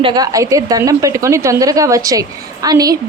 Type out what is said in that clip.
ఉండగా అయితే దండం పెట్టుకొని తొందరగా వచ్చాయి అని.